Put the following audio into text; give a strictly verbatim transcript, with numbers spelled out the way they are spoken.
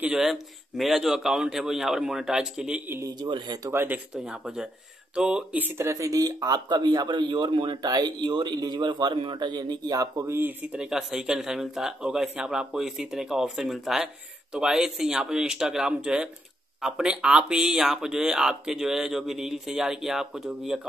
कि जो है मेरा जो अकाउंट है वो यहाँ पर मोनेटाइज के लिए एलिजिबल है। तो गाइस देख सकते हो यहाँ पर जो है, तो इसी तरह से यदि आपका भी यहाँ पर your monetize your eligible for monetize, यानी कि आपको भी इसी तरह का सही का निशान मिलता है। और गाइस यहाँ पर आपको इसी तरह का ऑप्शन मिलता है। तो गाइस यहाँ पर जो इंस्टाग्राम जो है अपने आप ही यहाँ पर जो है आपके जो है जो भी रील्स है यार कि आपको जो भी अकाउंट।